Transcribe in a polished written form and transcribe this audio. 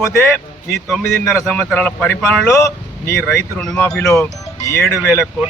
పోతే నీ 9.5 సంవత్సరాల పరిపాలనలో నీ రైతు రుణమాఫీలో 7,000 కోట్లు.